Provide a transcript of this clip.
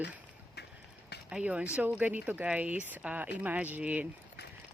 Ayun. So, ganito guys, imagine.